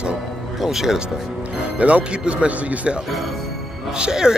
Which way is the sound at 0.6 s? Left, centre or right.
Centre.